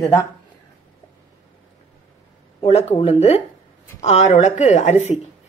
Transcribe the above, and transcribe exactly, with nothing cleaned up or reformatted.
இதுதான் உலக்கு உளுந்து, ஆறு உலக்கு அரிசி.